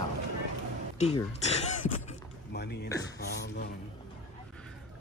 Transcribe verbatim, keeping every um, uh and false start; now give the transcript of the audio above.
Deer. Money ain't a problem.